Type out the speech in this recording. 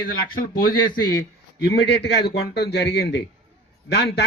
5 లక్షలు పోజేసి ఇమ్మీడియట్గా అది కొనటం జరిగింది. దాని.